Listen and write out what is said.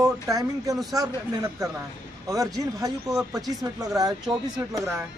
Timing के अनुसार मेहनत करना है। अगर जिन भाइयों को अगर 25 मिनट लग रहा है, 24 मिनट लग रहा है।